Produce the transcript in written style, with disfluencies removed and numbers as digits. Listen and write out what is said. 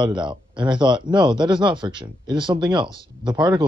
It out, and I thought, no, that is not friction. It is something else. The particles.